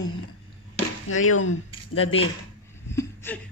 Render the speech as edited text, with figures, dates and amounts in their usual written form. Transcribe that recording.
Ngayong gabi.